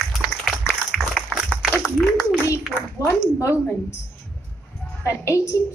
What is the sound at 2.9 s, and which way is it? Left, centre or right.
A woman's voice, left.